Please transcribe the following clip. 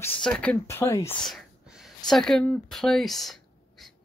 Second place. Second place.